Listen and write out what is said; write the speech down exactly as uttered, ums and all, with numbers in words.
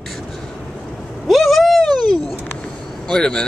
Woohoo! Wait a minute.